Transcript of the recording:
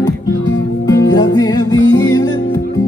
Get up in the evening.